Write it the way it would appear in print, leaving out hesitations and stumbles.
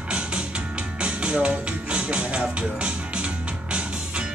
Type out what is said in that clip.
You know, you're just gonna have to.